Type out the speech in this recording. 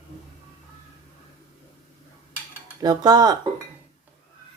แล้วก็